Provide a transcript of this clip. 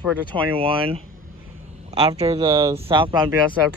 For the 21 after the southbound BSF.